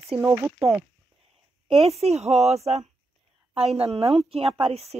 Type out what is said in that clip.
Esse novo tom. Esse rosa ainda não tinha aparecido.